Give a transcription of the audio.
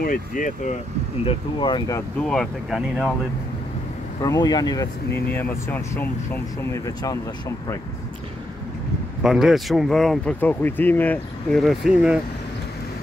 Murit vjetër i ndërtuar nga duart e Gani Nallit, për mu janë një emocion shumë, shumë, shumë i veçantë dhe shumë prekës. Faleminderit shumë, Veron, për këto kujtime e rrëfime.